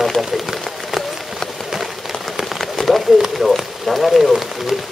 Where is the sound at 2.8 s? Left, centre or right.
Left.